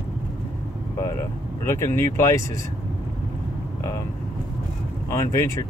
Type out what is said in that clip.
But we're looking at new places, unventured.